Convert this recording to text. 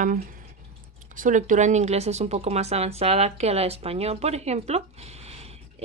Su lectura en inglés es un poco más avanzada que la de español, por ejemplo.